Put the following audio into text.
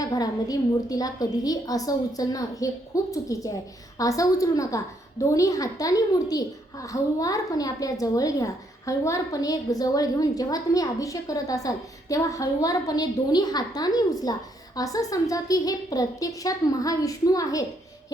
घरामध्ये मूर्तीला कधीही असं उचलणं हे खूप चुकीचे आहे. असं उचलू नका. दोन्ही हाताने मूर्ती हळुवारपणे आपल्या जवळ घ्या. हळुवारपणे जवळ घेऊन जेव्हा तुम्ही अभिषेक करत असाल तेव्हा हळुवारपणे दोन्ही हाताने उचला. असं समजा की हे प्रत्यक्षात महाविष्णू आहेत.